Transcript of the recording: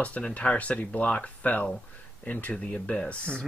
An entire city block fell into the abyss.